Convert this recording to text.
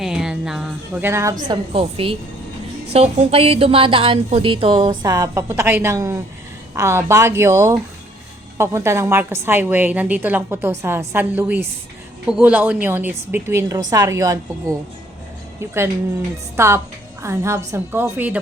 And we're gonna have some coffee. So kung kayo'y dumadaan po dito sa papunta kayo ng Baguio, papunta ng Marcos Highway, nandito lang po to sa San Luis, Pugo La Union. It's between Rosario and Pugo. You can stop and have some coffee. The